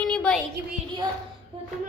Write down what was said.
नहीं भाई की वीडियो। तो तुम।